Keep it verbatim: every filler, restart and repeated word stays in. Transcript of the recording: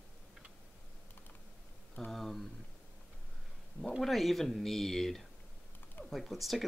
Um, what would I even need? Like, let's take a